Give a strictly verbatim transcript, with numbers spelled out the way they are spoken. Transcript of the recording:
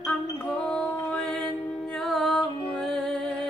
I'm going your way.